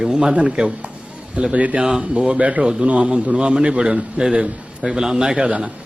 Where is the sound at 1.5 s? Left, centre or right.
Right.